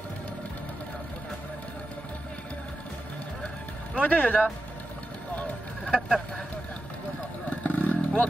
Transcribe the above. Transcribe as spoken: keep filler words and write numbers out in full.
Lucu ya, Cak? Wah.